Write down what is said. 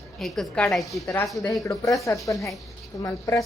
एकच काढायची. तर असू द्या, इकडं प्रसाद पण आहे तुम्हाला. प्रसाद.